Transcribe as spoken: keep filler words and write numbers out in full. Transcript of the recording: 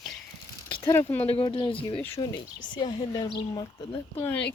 İki tarafında da gördüğünüz gibi şöyle siyah yerler bulunmaktadır. Bunların.